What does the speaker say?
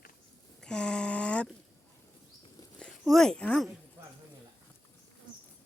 ครับ เว้ยอ้าว